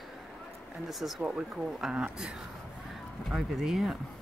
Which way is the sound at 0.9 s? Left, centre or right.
Centre.